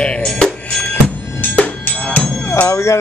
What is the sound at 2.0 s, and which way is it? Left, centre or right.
Music, left.